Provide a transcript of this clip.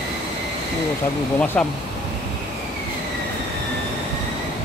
Oh, sagu buah masam.